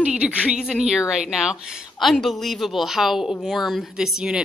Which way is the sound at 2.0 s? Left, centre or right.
Centre.